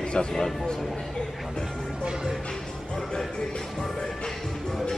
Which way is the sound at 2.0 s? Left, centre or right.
Right.